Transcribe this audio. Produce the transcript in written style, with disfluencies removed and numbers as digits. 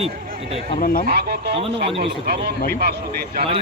এটাই। আপনার নাম? আমার নাম অনিমেষ অধিকারী। বাড়ি? বাড়ি।